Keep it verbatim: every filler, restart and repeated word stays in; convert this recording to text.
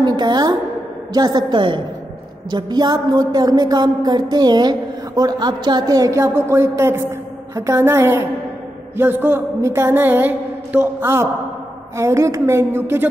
मिटाया जा सकता है। जब भी आप नोटपैड में काम करते हैं और आप चाहते हैं कि आपको कोई टेक्स्ट हटाना है या उसको मिटाना है, तो आप एडिट मेन्यू के जो।